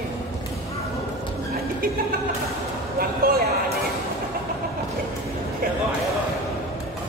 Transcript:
懒惰了啊你。要。